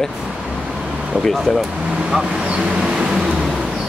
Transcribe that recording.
Okay, stand up. Up.